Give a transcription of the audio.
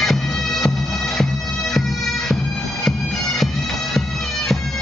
(no speech)